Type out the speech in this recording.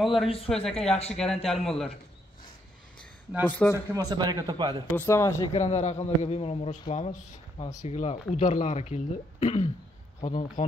Mollar 100% aka, yaxshi garantiyali mollar. Do'stlar, kim olsa baraka topadi. Do'stlar, mana shu ekranda raqamlarga bemalol murojaat qilamiz. Mana sigirlar udarlari keldi.